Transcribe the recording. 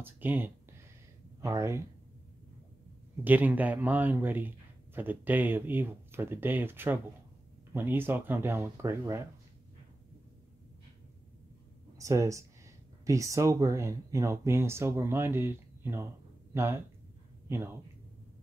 Again, all right, getting that mind ready for the day of evil, for the day of trouble, when Esau come down with great wrath. It says, be sober and, you know, being sober-minded, you know, not, you know,